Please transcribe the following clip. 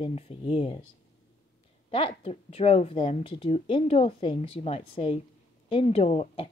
Been for years. That drove them to do indoor things, you might say, indoor.